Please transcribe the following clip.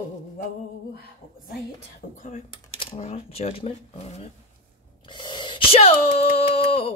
What was that? Okay. All right. Judgment. All right. Show.